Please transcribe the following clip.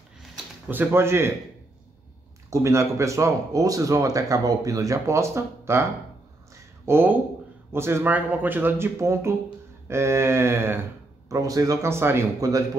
Você pode combinar com o pessoal, ou vocês vão até acabar o pino de aposta, tá? Ou vocês marcam uma quantidade de ponto para vocês alcançarem uma quantidade de ponto.